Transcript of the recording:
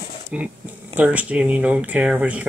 Thirsty and you don't care if it's